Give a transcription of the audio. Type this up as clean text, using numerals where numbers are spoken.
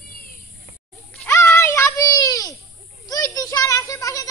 এই আবি, তুই দিশার আশেপাশে।